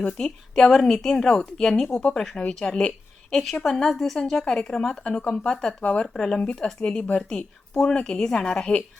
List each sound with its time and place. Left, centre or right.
0.2 s speech: centre
0.5 s a woman's voice: centre
1.9 s speech: left
2.1 s a woman's voice: centre
6.1 s a woman's voice: centre
6.4 s a woman's voice: left